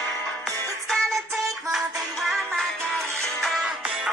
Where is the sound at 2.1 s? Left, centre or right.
Centre.